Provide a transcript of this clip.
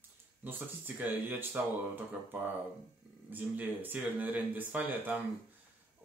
Ну, статистика, я читал только по земле Северная Рейн-Вестфалия, там.